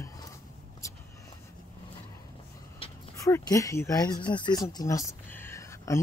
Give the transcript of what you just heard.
Forget, you guys. I was gonna say something else. I'm